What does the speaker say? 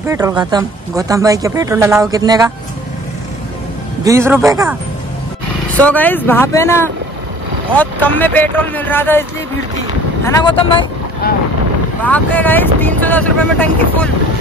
Petrol खत्म। गौतम भाई के पेट्रोल डलाओ कितने का? 20 रुपए का। सो गाइस वहाँ पे ना बहुत कम में पेट्रोल मिल रहा था, इसलिए भीड़ थी, है ना गौतम भाई? वहाँ पे गाइस 310 रुपए में टंकी फुल।